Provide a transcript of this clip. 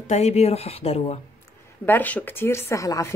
طيبة، روحوا احضروها. برشو كتير سهل على.